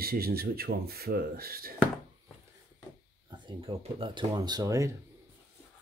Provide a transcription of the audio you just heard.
Decisions which one first. I think I'll put that to one side.